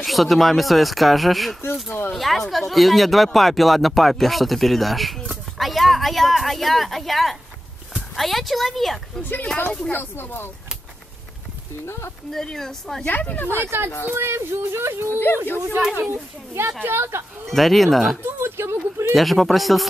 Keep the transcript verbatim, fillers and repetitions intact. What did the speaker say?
Что ты маме своей скажешь? Я скажу. И, нет, давай папе, ладно, папе, что ты передашь. А я, а я, а я, а я, а я человек. Вообще мне палку взял, сломал. Дарина, слазь. Я Мы танцуем, жу-жу-жу, жу-жу-жу. Я пчелка. Дарина, Тут я могу прыгать. Я же попросил.